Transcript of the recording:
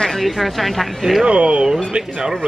Apparently, for a certain time today. Ew, who's making out over